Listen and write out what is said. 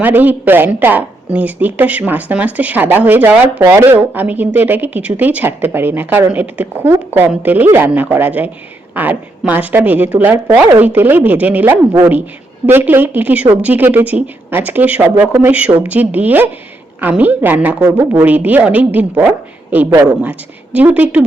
আমার এই প্যানটা নিচ দিকটা মাজতে মাজতে সাদা হয়ে যাওয়ার পরেও আমি কিন্তু এটাকে কিছুতেই ছাড়তে পারি না, কারণ এটাতে খুব কম তেলেই রান্না করা যায়। আর মাছটা ভেজে তোলার পর ওই তেলেই ভেজে নিলাম বড়ি। দেখলেই কী কী সবজি কেটেছি। আজকে সব রকমের সবজি দিয়ে আমি রান্না করব বড়ি দিয়ে অনেক দিন পর এই বড় মাছ। যেহেতু একটু।